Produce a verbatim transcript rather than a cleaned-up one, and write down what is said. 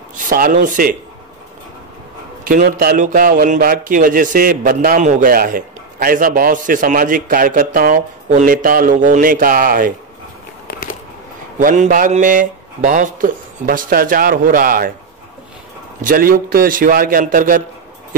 सालों से किनवट तालुका वन विभाग की वजह से बदनाम हो गया है, ऐसा बहुत से सामाजिक कार्यकर्ताओं और नेता लोगों ने कहा है। वन विभाग में बहुत भ्रष्टाचार हो रहा है। जलयुक्त शिवार के अंतर्गत।